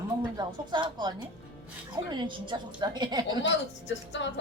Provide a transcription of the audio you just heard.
안 먹는다고 속상할 거 같니? 할머니는 진짜 속상해. 엄마도 진짜 속상하다.